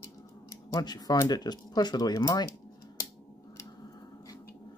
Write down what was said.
Once you find it, just push with all your might.